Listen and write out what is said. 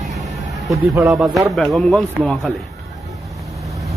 হদিপাড়া বাজার, বেগমগঞ্জ, নোয়াখালী।